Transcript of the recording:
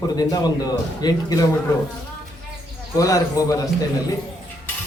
ಪುರದಿಂದ ಒಂದು 8 ಕಿಲೋಮೀಟ್ರು ಕೋಲಾರಕ್ಕೆ ಹೋಗೋ ರಸ್ತೆಯಲ್ಲಿ.